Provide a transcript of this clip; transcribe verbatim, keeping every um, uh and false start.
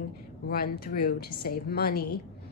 Run through to save money.